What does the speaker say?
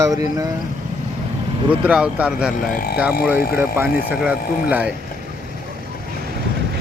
गोदावरीनं रुद्र अवतार धरला आहे, त्यामुळं इकडं पाणी सगळं तुंबलं आहे.